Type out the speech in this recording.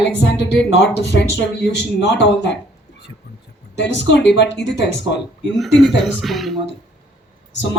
Alexander did, not the French Revolution, not all that. తెలుసుకోండి, but ఇది తెలుసుకోవాలి, ఇంటిని తెలుసుకోండి మొదలు. సో.